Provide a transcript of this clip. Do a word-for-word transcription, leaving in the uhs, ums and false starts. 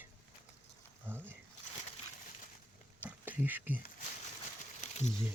Але трішки є.